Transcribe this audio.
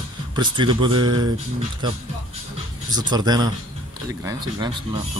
Предстои да бъде така затвърдена. Тази граница е границата на